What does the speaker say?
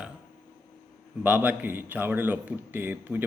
బాబాకి చావడిలో పూర్తి పూజ.